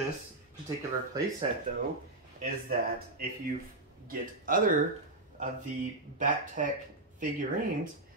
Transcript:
This particular playset, though, is that if you get other of the BatTech figurines,